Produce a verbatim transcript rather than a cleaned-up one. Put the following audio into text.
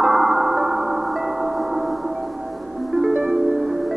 (no speech)